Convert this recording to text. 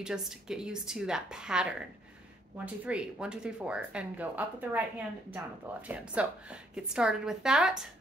Just get used to that pattern. 1, 2, 3, 1, 2, 3, 4, and go up with the right hand, down with the left hand. So get started with that.